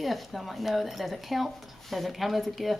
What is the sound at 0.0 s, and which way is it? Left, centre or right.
Speech, centre.